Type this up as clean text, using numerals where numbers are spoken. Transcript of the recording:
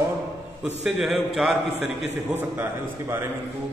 और उससे जो है उपचार किस तरीके से हो सकता है उसके बारे में उनको।